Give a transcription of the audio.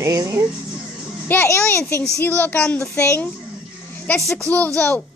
Alien? Yeah, alien thing. See, look on the thing. That's the clue of the.